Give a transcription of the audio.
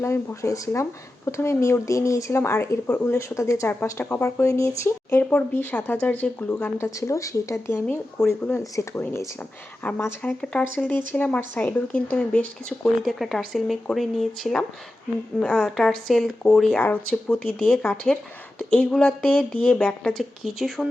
আমি বসিয়েছিলাম। প্রথমে মিউর দিয়ে নিয়েছিলাম, আর এরপর উলের সুতা দিয়ে চারপাশটা কভার করে নিয়েছি। এরপর B7000 যে গ্লুগানটা ছিল সেটা দিয়ে আমি কড়িগুলো সেট করে নিয়েছিলাম। আর মাঝখানে একটা টার্সেল দিয়েছিলাম, আর সাইডেও কিন্তু আমি বেশ কিছু কড়ি দিয়ে একটা টার্সেল মেক করে নিয়েছিলাম। টার্সেল, কড়ি আর হচ্ছে পুঁতি দিয়ে কাঠের। তো এইগুলাতে দিয়ে ব্যাগটা যে কি যে সুন্দর।